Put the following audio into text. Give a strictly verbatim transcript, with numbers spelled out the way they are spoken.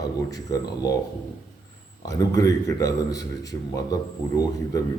ആഘോഷിക്കാൻ അള്ളാഹു അനുഗ്രഹിക്കട്ടെ. അതനുസരിച്ച് മതപുരോഹിത.